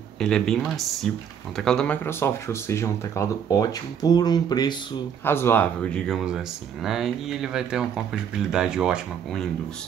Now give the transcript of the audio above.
Ele é bem macio, é um teclado da Microsoft, ou seja, é um teclado ótimo por um preço razoável, digamos assim, né? E ele vai ter uma compatibilidade ótima com o Windows.